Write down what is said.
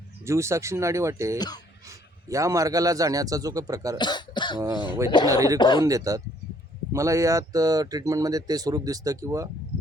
जीवसाक्षी नाडी वाटे या मार्गाला जाण्याचा जो काही प्रकार वैद्य नरहरी करून देतात, मला यात ट्रीटमेंटमध्ये ते स्वरूप दिसतं किंवा.